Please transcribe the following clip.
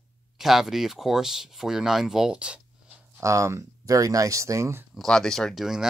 Cavity, of course, for your 9-volt. Very nice thing. I'm glad they started doing that.